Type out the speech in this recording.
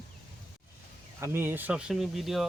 আমি সবসময় ভিডিও।